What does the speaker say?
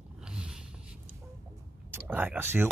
Like I say,